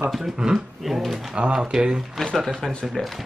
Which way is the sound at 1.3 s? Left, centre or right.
Right.